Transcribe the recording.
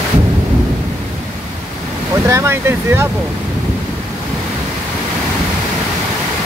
Hoy trae más intensidad, po.